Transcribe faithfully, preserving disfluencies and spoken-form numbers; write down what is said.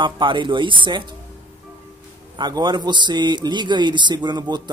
Aparelho aí, certo? Agora você liga ele segurando o botão.